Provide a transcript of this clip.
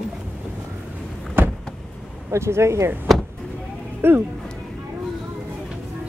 Which is right here. Ooh.